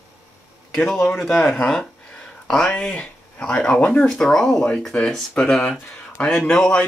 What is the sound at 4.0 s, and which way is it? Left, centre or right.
A man's voice, centre.